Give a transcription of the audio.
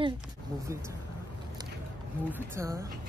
Move it. Move it.